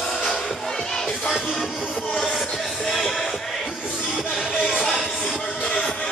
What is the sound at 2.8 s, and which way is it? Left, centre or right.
Music, centre.